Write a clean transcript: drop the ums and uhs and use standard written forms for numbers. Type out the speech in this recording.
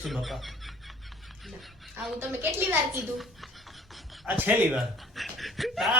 બાપા. ના, આવું તમે કેટલી વાર કીધું? આ છેલ્લી વાર.